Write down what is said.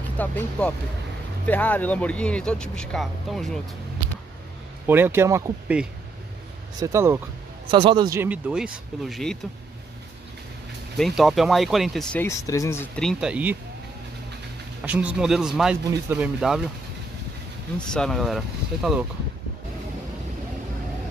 Aqui tá bem top. Ferrari, Lamborghini, todo tipo de carro. Tamo junto. Porém eu quero uma coupé. Você tá louco. Essas rodas de M2, pelo jeito. Bem top. É uma E46 330i. Acho um dos modelos mais bonitos da BMW. Insano, galera. Você tá louco.